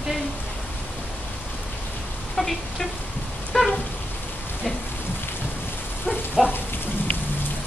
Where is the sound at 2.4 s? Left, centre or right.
Centre.